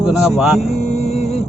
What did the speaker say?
Kenapa?